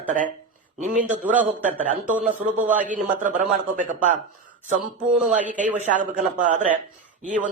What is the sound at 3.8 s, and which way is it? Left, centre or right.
Speech, right.